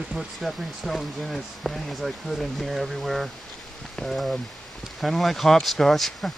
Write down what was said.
Put stepping stones in, as many as I could in here everywhere. Kind of like hopscotch.